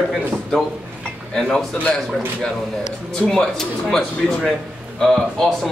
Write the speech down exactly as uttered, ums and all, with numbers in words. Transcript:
Is dope. And what's the last record we got on there? Too Much, Too Much featuring uh, Awesome.